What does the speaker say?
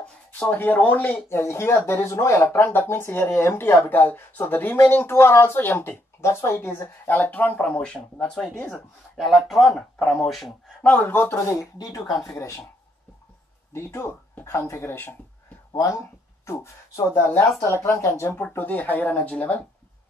So here only, here there is no electron, that means here a empty orbital. So the remaining two are also empty. That's why it is electron promotion. That's why it is electron promotion. Now we'll go through the D2 configuration. D2 configuration. 1, 2. So the last electron can jump to the higher energy level.